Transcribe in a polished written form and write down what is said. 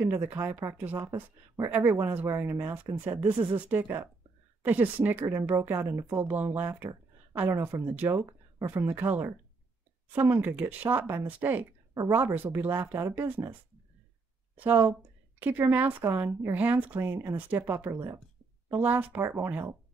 Into the chiropractor's office where everyone is wearing a mask and said, "This is a stickup." They just snickered and broke out into full-blown laughter. I don't know from the joke or from the color. Someone could get shot by mistake, or robbers will be laughed out of business. So keep your mask on, your hands clean, and a stiff upper lip. The last part won't help.